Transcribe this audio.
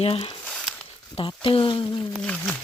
Ta tư.